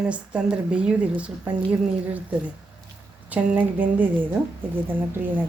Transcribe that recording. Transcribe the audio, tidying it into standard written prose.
ತೊಂದರೆ ಬೇಯುವುದಿಲ್ಲ, ಸ್ವಲ್ಪ ನೀರು ನೀರು ಇರ್ತದೆ. ಚೆನ್ನಾಗಿ ಬೆಂದಿದೆ ಇದು. ಈಗ ಇದನ್ನು ಕ್ಲೀನಾಗಿ.